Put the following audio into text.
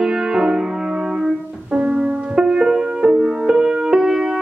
(no speech)